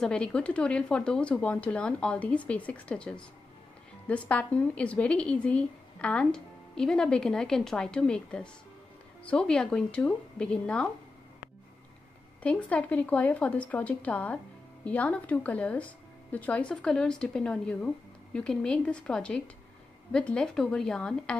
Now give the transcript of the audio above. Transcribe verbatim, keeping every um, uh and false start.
A very good tutorial for those who want to learn all these basic stitches. This pattern is very easy and even a beginner can try to make this. So we are going to begin now. Things that we require for this project are yarn of two colors. The choice of colors depend on you. You can make this project with leftover yarn and